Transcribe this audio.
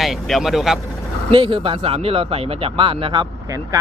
เดี๋ยวมาดูครับ นี่คือผานสามที่เราใส่มาจากบ้านนะครับ แขนกลาง